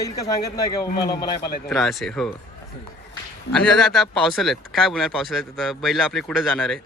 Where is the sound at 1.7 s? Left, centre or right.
Centre.